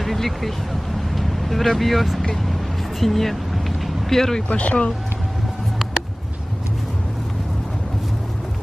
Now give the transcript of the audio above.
Великой Воробьевской стене. Первый пошел.